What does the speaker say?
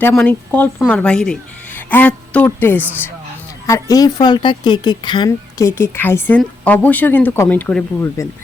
মানে কল্পনার বাইরে, এত টেস্ট। আর এই ফলটা কে কে খান, কে কে খাইছেন অবশ্যই কিন্তু কমেন্ট করে বলবেন।